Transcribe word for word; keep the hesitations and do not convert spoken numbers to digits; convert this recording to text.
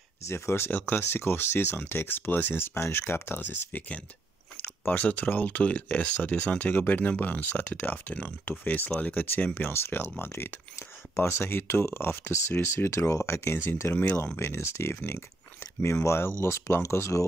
The first El Clasico season takes place in Spanish capital this weekend. Barca travel to Estadio Santiago Bernabeu on Saturday afternoon to face La Liga champions Real Madrid. Barca hit two after three three draw against Inter Milan Wednesday evening. Meanwhile, Los Blancos will